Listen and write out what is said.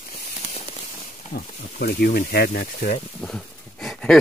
Oh, I'll put a human head next to it.